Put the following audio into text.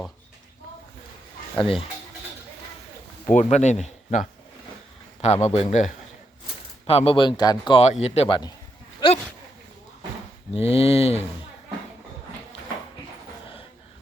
อันนี้ ปูนเพิ่นนี่เนาะ พามาเบิ่งเด้อ พามาเบิ่งการก่ออิฐเด้อบัดนี้ อึ๊บ นี่